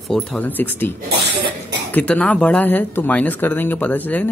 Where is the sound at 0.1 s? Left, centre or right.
Centre.